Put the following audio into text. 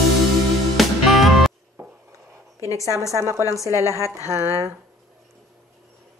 Pinagsama-sama ko lang sila lahat, ha.